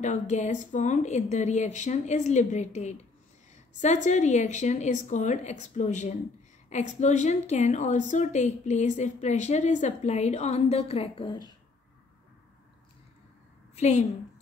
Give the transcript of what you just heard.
Of gas formed in the reaction is liberated. Such a reaction is called explosion. Explosion can also take place if pressure is applied on the cracker. Flame.